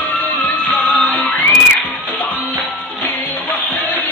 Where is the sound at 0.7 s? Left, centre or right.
Left.